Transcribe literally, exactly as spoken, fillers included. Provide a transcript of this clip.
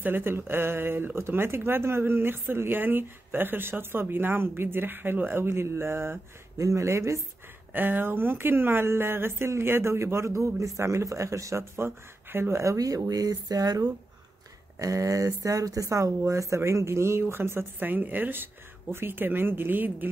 الغسالات الاوتوماتيك بعد ما بنغسل يعني في آخر شطفة بينعم وبيدي ريحة حلوة قوي للملابس. آه وممكن مع الغسيل اليدوي برضو بنستعمله في آخر شطفة، حلو قوي. وسعره آه سعره تسعة وسبعين جنيه وخمسة وتسعين قرش. وفي كمان جليد.